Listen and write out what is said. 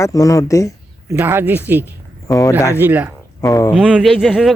Monohardi? Dhaka district. ও। ঢাকা জেলা। ও। মনোহরদী এই দেশের।